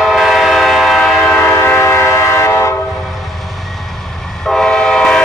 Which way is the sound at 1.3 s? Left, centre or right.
Left.